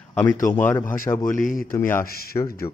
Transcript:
আমি তোমার ভাষা বলি, তুমি আশ্চর্য।